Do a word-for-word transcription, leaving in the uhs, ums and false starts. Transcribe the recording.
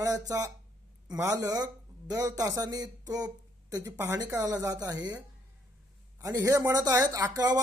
गाळ्याचा मालक दर तासांनी तो त्याची पाहणी करायला जात आहे आणि हे म्हणत आहेत अकरा.